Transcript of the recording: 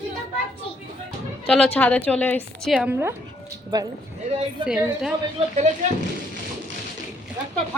চলো ছাদে চলে এসেছি আমরা। এবার সেলটা।